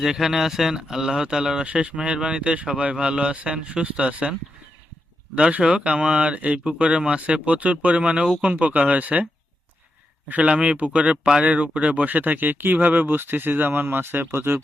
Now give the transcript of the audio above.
যেখানে আছেন আল্লাহ তাআলার অশেষ মেহেরবানিতে সবাই ভালো আছেন, সুস্থ আছেন। দর্শক, আমার এই পুকুরে মাছে প্রচুর পরিমাণে উকুন পোকা হয়েছে। আসলে আমি এই পুকুরের পাড়ের উপরে বসে থাকি, কিভাবে বুঝতেছি যে আমার মাছে প্রচুর